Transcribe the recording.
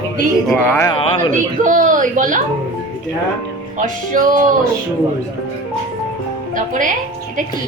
ও, আ হলো। দীর্ঘই বলো। এটা অশ্ব। তারপরে এটা কি?